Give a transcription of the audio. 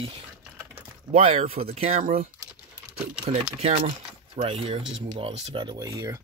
Wire for the camera to connect the camera right here. Just move all this stuff out of the way here.